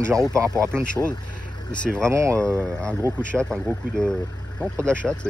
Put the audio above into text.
Manjaro par rapport à plein de choses. Et c'est vraiment un gros coup de chatte, un gros coup de... Non, trop de la chatte.